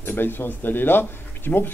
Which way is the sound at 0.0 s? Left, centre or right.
Left.